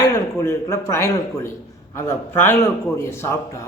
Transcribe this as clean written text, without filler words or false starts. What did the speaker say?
Broiler கோழி இருக்குல்ல, broiler கோழி, அந்த பிராய்லர் கோழியை சாப்பிட்டா.